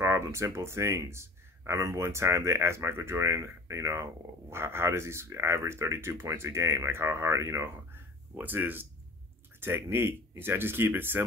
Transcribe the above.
Problem, simple things. I remember one time they asked Michael Jordan, you know, how does he average 32 points a game? Like how hard, you know, what's his technique? He said, I just keep it simple.